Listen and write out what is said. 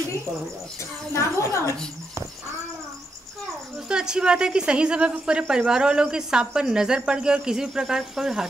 दोस्तों अच्छी बात है कि सही समय पर पूरे परिवार वालों के सांप पर नजर पड़ गई और किसी भी प्रकार का कोई हादसा।